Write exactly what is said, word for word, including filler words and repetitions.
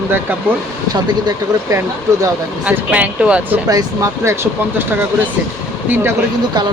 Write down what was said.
কাপড়, সাথে কিন্তু একটা করে প্যান্টও দেওয়া থাকবে। আচ্ছা, প্যান্টও আছে। তো প্রাইস মাত্র একশো পঞ্চাশ টাকা করে সেট, তিনটা করে কিন্তু কালার।